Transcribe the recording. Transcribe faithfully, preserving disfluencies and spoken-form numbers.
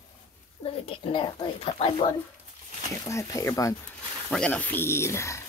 Let me get in there. Let me put my bun. Here, go ahead, pet your bun. We're gonna feed.